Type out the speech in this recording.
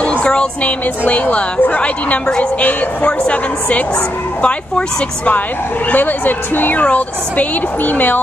Little girl's name is Layla. Her ID number is A4765465. Layla is a 2-year-old spayed female.